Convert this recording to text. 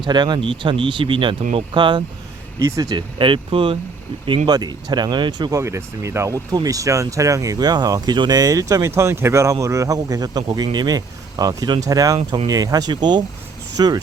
차량은 2022년 등록한 이스즈 엘프 윙바디 차량을 출고하게 됐습니다. 오토미션 차량이고요. 기존에 1.2톤 개별 화물을 하고 계셨던 고객님이 기존 차량 정리하시고 수출